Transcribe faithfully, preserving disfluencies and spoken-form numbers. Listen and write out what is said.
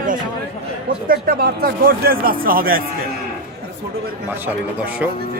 প্রত্যেকটা বাচ্চা গর্জিয়াস বাচ্চা হবে আজকে। মাশাআল্লাহ দর্শক।